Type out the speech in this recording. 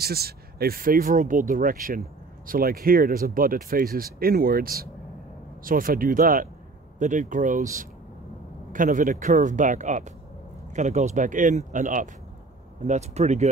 A favorable direction. So like here, there's a bud that faces inwards. So if I do that, then it grows kind of in a curve back up, kind of goes back in and up. And that's pretty good.